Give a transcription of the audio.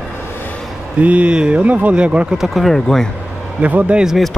E eu não vou ler agora que eu tô com vergonha. Levou 10 meses.